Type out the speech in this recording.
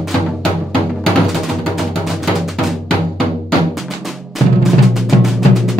(no speech)